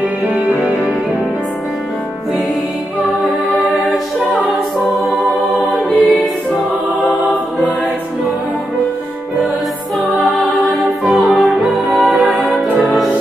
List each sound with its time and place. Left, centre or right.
3.2 s music: centre
5.6 s music: centre
10.5 s music: centre
12.1 s music: right
12.4 s music: centre